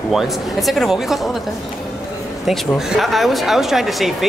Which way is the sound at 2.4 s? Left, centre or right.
Centre.